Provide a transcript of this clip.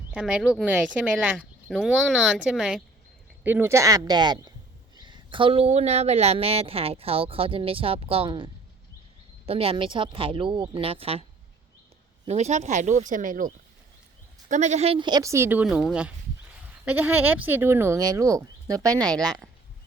ทำไมลูกเหนื่อยใช่ไหมล่ะ หนูง่วงนอนใช่ไหม หรือหนูจะอาบแดด เขารู้นะ เวลาแม่ถ่ายเขาเขาจะไม่ชอบกล้อง ต้มยำไม่ชอบถ่ายรูปนะคะ หนูไม่ชอบถ่ายรูปใช่ไหมลูก ก็ไม่จะให้ FC ดูหนูไง ไม่จะให้ FC ดูหนูไงลูก หนูไปไหนละ